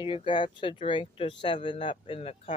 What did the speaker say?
You got to drink the 7 Up in the cup.